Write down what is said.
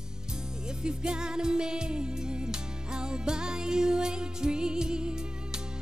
If you've got a minute, I'll buy you a dream.